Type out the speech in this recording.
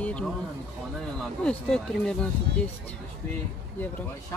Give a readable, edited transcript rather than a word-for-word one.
Ну и стоит примерно 10 евро.